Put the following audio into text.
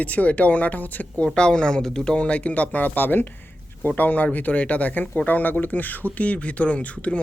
দিচ্ছি। এটা ওনাটা হচ্ছে কোটা ওনার মধ্যে, দুটো ওনাই কিন্তু আপনারা পাবেন কোটা ওনার ভিতরে। এটা দেখেন, কোটা ওনাগুলো কিন্তু সুতির ভিতরে, সুতির।